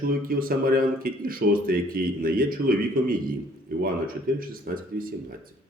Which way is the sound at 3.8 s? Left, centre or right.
Right.